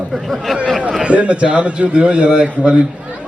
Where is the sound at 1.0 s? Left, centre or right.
Right.